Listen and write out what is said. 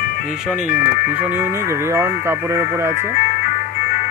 ভীষণই ইউনিক, ভীষণ unique, rayon কাপড়ের ওপরে আছে।